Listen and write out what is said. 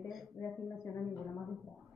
De asignación a ninguna magistrada.